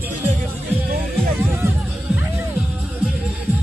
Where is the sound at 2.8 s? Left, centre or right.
Right.